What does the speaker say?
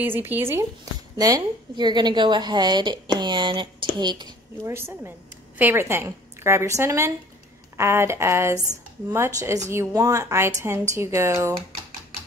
Easy peasy. Then you're gonna go ahead and take your cinnamon. Favorite thing, grab your cinnamon, add as much as you want. I tend to go